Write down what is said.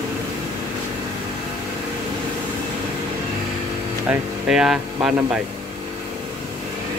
Đây, TA 357.